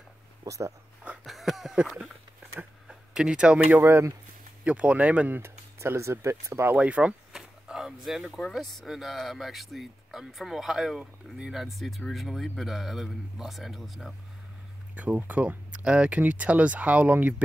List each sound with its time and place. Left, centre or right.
0.4 s speech: right
1.2 s a sound: centre
2.9 s a sound: centre
3.8 s speech: right
4.6 s speech: centre
5.4 s speech: right
6.7 s speech: centre
7.3 s a sound: centre
8.4 s speech: centre
15.0 s speech: right